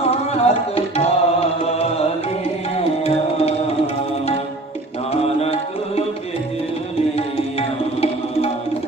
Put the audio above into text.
अत कालियां, नानक बिजलियां।